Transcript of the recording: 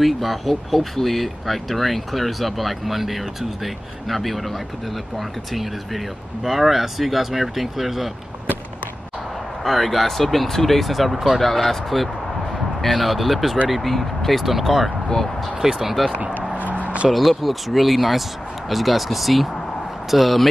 Week, but I hopefully like the rain clears up by like Monday or Tuesday, and I'll be able to like put the lip on and continue this video. But all right, I'll see you guys when everything clears up. All right guys, so it's been 2 days since I recorded that last clip, and the lip is ready to be placed on the car. Well, placed on Dusty. So the lip looks really nice, as you guys can see. To make